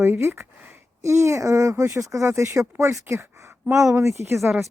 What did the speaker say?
Вік. І хочу сказати, що польських мало, вони тільки зараз.